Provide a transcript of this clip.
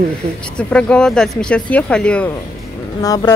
Что-то проголодались. Мы сейчас ехали на обратно.